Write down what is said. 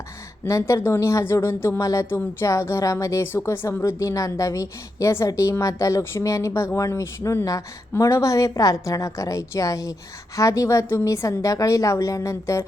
नंतर दोन्ही हात जोडून तुम्हाला तुमच्या घरामध्ये सुखसमृद्धी नांदावी यासाठी माता लक्ष्मी आणि भगवान विष्णूंना मनोभावे प्रार्थना करायची आहे. हा दिवा तुम्ही संध्याकाळी लावल्यानंतर.